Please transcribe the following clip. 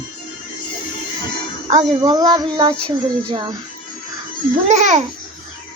Abi vallahi billahi çıldıracağım. Bu ne?